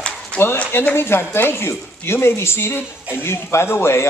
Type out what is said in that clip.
Well, in the meantime, thank you. You may be seated, and you, by the way,